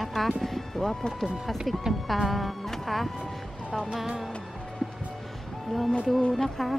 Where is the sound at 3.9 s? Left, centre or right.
Centre.